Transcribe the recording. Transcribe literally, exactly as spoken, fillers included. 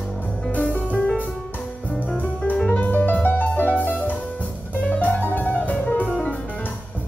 (no speech)